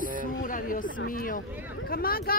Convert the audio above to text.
Basura, Dios mío. Come on, guys.